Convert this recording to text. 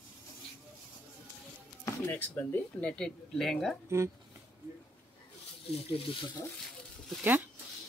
Next ಬಂದು netted lehenga. Netted ದುಪ್ಪಟ್ಟ. Okay.